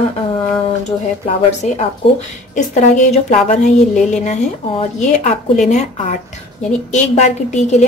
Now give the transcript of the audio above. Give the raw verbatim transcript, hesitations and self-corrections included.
जो है फ्लावर से आपको इस तरह के जो फ्लावर हैं ये ले लेना है और ये आपको लेना है आठ, यानी एक बार की टी के लिए।